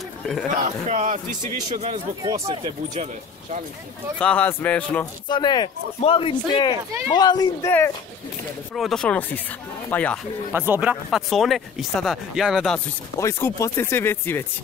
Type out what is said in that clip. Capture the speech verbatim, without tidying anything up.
Aha, ti si više od mene zbog kose te buđave. Šalim se. Haha, smešno. Cone, molim te, molim te! Prvo je došao Nosisa, pa ja, pa Zobra, pa Cone i sada ja na Dazuis. Ovaj skup postaje sve veći i veći.